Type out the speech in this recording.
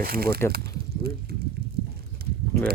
गोट्यात. बर.